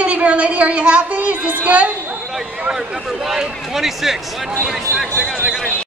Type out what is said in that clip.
Teddy bear lady, are you happy? Is this good? 26. 126. I got.